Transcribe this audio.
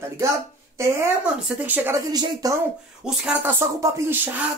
Tá ligado? É, mano, você tem que chegar daquele jeitão. Os caras tá só com o papo inchado.